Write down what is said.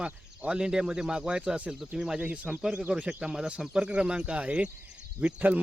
All इंडियामध्ये मागवायचं असेल तर तुम्ही माझ्याशी संपर्क करू शकता. माझा संपर्क क्रमांक आहे विठ्ठल.